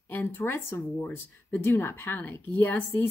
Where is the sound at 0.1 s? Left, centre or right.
Left.